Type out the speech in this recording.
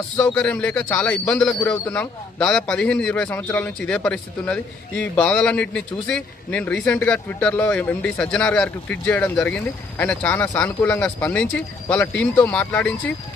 Bus సౌకర్యం లేక చాలా ఇబ్బందులకు గురవుతున్నాం. దాదాపు 15-20 సంవత్సరాల నుంచి ఇదే పరిస్థితి ఉన్నది. ఈ బాధలన్నింటినీ చూసి నేను రీసెంట్గా ట్విట్టర్లో ఎండి సజ్జనార్ గారికి ట్వీట్ చేయడం జరిగింది. ఆయన చాలా సానుకూలంగా స్పందించి వాళ్ళ టీంతో మాట్లాడించి